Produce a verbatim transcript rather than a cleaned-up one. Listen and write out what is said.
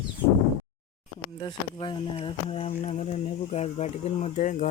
দর্শক ভাই, আপনারা আপনাদের নেবু গাছ বাটিকের মধ্যে।